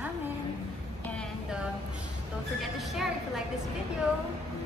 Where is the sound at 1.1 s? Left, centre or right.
Centre.